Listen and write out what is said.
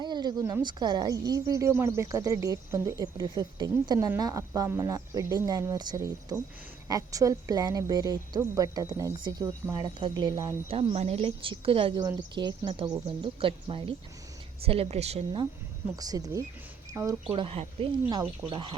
ಎಲ್ರಿಗೂ ನಮಸ್ಕಾರ. ಈ ವಿಡಿಯೋ ಮಾಡಬೇಕಾದ್ರೆ ಡೇಟ್ ಬಂದು ಏಪ್ರಿಲ್ 15. ನನ್ನ ಅಪ್ಪ ಅಮ್ಮನ ವೆಡ್ಡಿಂಗ್ ಆ್ಯನಿವರ್ಸರಿ ಇತ್ತು. ಆ್ಯಕ್ಚುಯಲ್ ಪ್ಲ್ಯಾನೇ ಬೇರೆ ಇತ್ತು, ಬಟ್ ಅದನ್ನು ಎಕ್ಸಿಕ್ಯೂಟ್ ಮಾಡೋಕ್ಕಾಗಲಿಲ್ಲ ಅಂತ ಮನೇಲೇ ಚಿಕ್ಕದಾಗಿ ಒಂದು ಕೇಕ್ನ ತಗೊಬಂದು ಕಟ್ ಮಾಡಿ ಸೆಲೆಬ್ರೇಷನ್ನ ಮುಗಿಸಿದ್ವಿ. ಅವರು ಕೂಡ ಹ್ಯಾಪಿ, ನಾವು ಕೂಡ ಹ್ಯಾಪಿ.